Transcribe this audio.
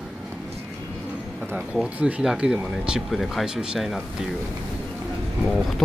また交通費だけでもね、チップで回収したいなっていう。もうほと